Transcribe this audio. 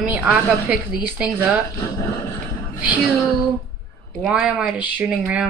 Me, I can pick these things up. Phew. Why am I just shooting random?